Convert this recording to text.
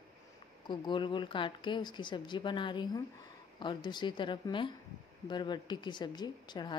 को गोल गोल काट के उसकी सब्ज़ी बना रही हूँ और दूसरी तरफ मैं बरबट्टी की सब्ज़ी चढ़ा।